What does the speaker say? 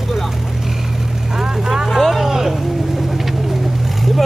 De l'arbre.